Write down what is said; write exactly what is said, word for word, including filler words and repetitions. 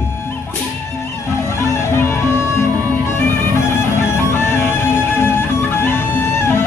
(no speech)